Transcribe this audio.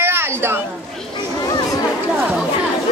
Esmeralda.